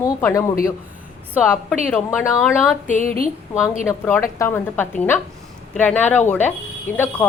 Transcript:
Move பண்ண முடியும். So அப்படி ரொம்ப நாளாக தேடி வாங்கின ப்ராடக்ட் தான் வந்து பார்த்திங்கன்னா கிரனாராவோட இந்த.